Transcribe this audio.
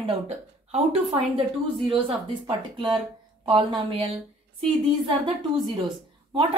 Out how to find the two zeros of this particular polynomial. See, these are the two zeros. What